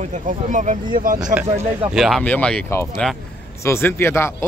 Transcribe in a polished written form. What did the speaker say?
Immer wenn wir hier waren, ich habe so einen Laserpointer. Hier haben wir immer gekauft, ne? So sind wir da.